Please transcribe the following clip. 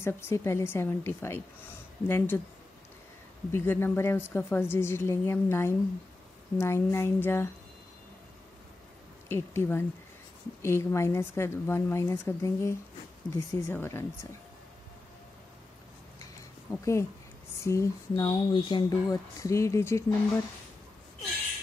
सबसे पहले 75, then जो बिगर नंबर है उसका फर्स्ट डिजिट लेंगे हम 9, 9 9 जा 81, एक माइनस कर, 1 माइनस कर देंगे। This is our answer. Okay, see now we can do a 3 digit number.